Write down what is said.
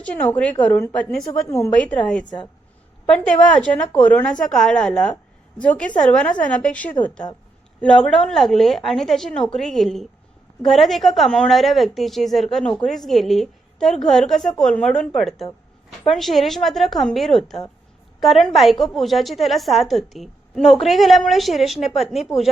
नोकरी करून पत्नीसोबत मुंबईत राहायचा. पण तेव्हा अचानक कोरोनाचा काळ आला, जो की सर्वांनाच अनपेक्षित होता. लॉकडाऊन लागले आणि त्याची नोकरी गेली. घरात एका कमावणाऱ्या व्यक्तीची जर का नोकरीच गेली तर घर कसं कोलमडून पडतं. पण शिरीष मात्र खंबीर होता, कारण बायको पूजाची त्याला साथ होती. नोकरी गेल्यामुळे शिरीषने पत्नी पूजा.